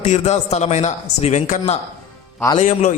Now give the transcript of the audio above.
తీర్థస్థలమైన శ్రీ వెంకన్న ఆలయంలో.